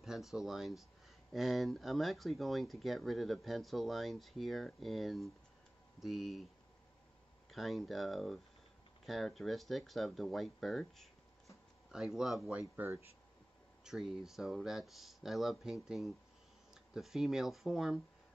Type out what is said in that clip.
Pencil lines. And I'm actually going to get rid of the pencil lines here in the kind of characteristics of the white birch. I love white birch trees, so I love painting the female form.